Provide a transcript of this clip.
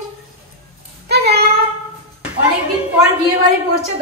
অনেকদিন পর বিয়ে বাড়ি পড়ছে।